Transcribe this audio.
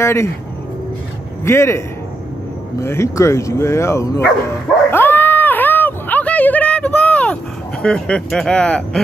Ready? Get it. Man, he crazy, man. I don't know. Ah, help! Okay, you can have the ball.